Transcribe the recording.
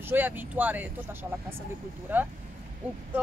Joia viitoare, tot așa la Casa de Cultură.